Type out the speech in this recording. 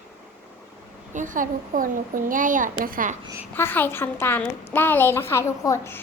นี่ค่ะทุกคนคุณย่าหยอดนะคะ ถ้าใครทำตามได้เลยนะคะทุกคน